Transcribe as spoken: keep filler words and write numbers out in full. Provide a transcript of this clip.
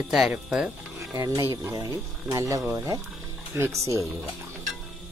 അരപ്പ് എണ്ണയുമായി നല്ലപോലെ മിക്സ് ചെയ്യുക.